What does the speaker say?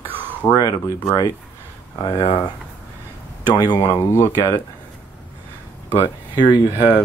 Incredibly bright. I don't even want to look at it. But here you have